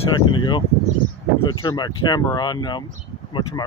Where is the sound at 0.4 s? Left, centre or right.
Centre.